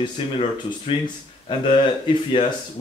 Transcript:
Similar to strings, and if yes,